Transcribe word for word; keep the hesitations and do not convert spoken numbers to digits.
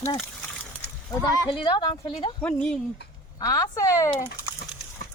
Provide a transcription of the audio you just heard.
না, ওই দাম খেলি দাও, দাম খেলি দাও। নি। আছে।